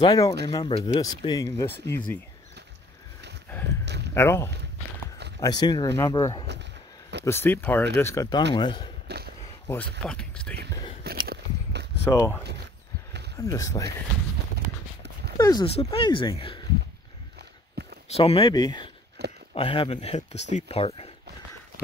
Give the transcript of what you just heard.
I don't remember this being this easy at all. I seem to remember the steep part I just got done with was fucking steep. So I'm just like, this is amazing. So maybe I haven't hit the steep part.